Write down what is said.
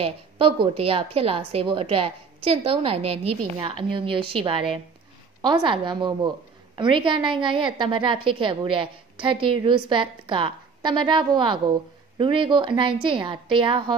ပုဂ္ဂိုလ်တယောက်ဖြစ်လာစေဖို့အတွက်ကျင့်သုံးနိုင်တဲ့နည်းပညာအမျိုးမျိုးရှိပါတယ်။ဩဇာလွှမ်းမိုးမှုအမေရိကန်နိုင်ငံရဲ့သမ္မတဖြစ်ခဲ့မှုတဲ့ Teddy Roosevelt ကသမ္မတဘဝကိုလူတွေကိုအနိုင်ကျင့်ရာတရားဟော